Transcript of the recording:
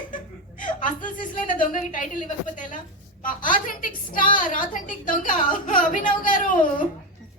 అసలు సిసలైన దొంగకి టైటిల్ ఇవ్వకపోతే ఎలా? మా authentic star, authentic దొంగ అభినవ్ గారు.